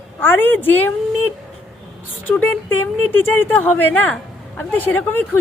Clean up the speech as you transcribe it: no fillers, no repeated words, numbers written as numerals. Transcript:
আরে যেমনি স্টুডেন্ট তেমনি টিচারই তো হবে না, আমি তো সেরকমই।